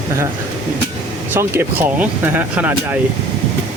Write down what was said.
นะฮะ ช่องเก็บของนะฮะขนาดใหญ่